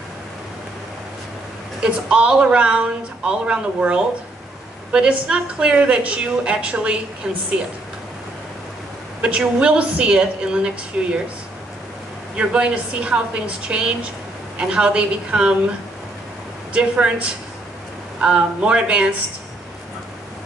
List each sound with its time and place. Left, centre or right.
1.8 s a woman's voice: centre
7.2 s a woman's voice: centre
9.2 s a woman's voice: centre
12.4 s a woman's voice: centre
16.7 s a woman's voice: centre